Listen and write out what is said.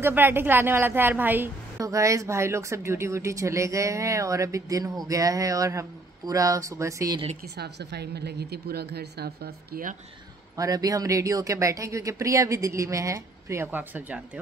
के पराठे खिलाने वाला था यार भाई। तो गाइस भाई लोग सब ड्यूटी व्यूटी चले गए हैं और अभी दिन हो गया है और हम पूरा सुबह से ये लड़की साफ सफाई में लगी थी, पूरा घर साफ वाफ किया और अभी हम रेडी होके बैठे हैं क्योंकि प्रिया भी दिल्ली में है। प्रिया को आप सब जानते हो।